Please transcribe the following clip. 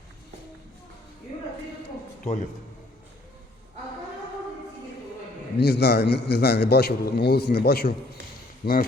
Туалет. Не знаю, не знаю, не бачив, на вулиці не бачив. Знаю,